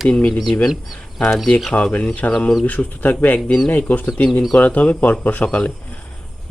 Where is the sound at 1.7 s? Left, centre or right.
Left.